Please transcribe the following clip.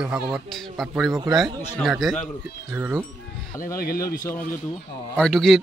ভাগৱত পাঠ পৰিব খুৰাই ধুনীয়াকৈ। জয়গুৰু। ভালে ভালে গেলে বিশ্বকৰ্মা পূজাটো। হয়তো কি।